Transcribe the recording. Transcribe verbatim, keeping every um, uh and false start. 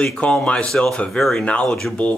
Call myself a very knowledgeable